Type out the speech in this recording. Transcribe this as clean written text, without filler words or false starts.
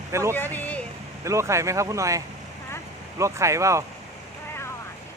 ได้ลวก เยอะดี ได้ลวกไข่ไหมครับคุณหน่อย ฮะ ลวกไข่เปล่า ไม่เอาอ่ะ